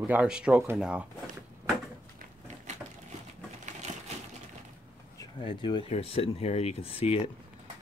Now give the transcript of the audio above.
We got our stroker now. Try to do it here, sitting here, you can see it.